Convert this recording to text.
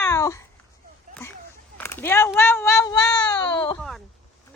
ว เดี๋ยว ว้าว ว้าว ว้าว ก่อน